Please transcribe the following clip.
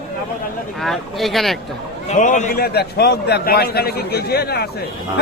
আর এইখানে একটা। সব গিলে দেখ, সব দেখ, বয়স।